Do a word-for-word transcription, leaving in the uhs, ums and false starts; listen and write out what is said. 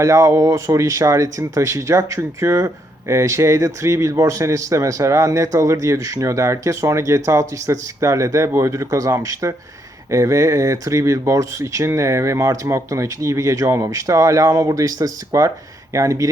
O soru işaretini taşıyacak çünkü e, şeyde Three Billboards senesi de mesela net alır diye düşünüyordu herkes. Sonra Get Out istatistiklerle de bu ödülü kazanmıştı. E, ve e, Three Billboards için e, ve Martin McDonagh için iyi bir gece olmamıştı. Hala ama burada istatistik var. Yani.